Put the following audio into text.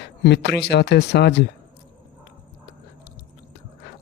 મિત્રો સાથે સાંજ.